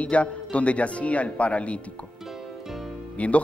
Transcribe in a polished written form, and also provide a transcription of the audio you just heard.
Donde yacía el paralítico. Viendo